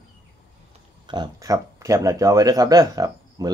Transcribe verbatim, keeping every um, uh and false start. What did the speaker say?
ครับครับแคปหน้าจอไว้ด้วยครับเด้อครับ